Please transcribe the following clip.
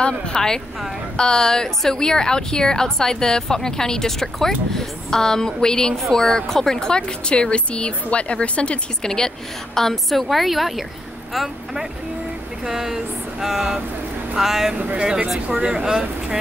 Hi. Hi. So we are out here outside the Faulkner County District Court, waiting for Colburn Clark to receive whatever sentence he's going to get. So why are you out here? I'm out here because I'm a very big supporter of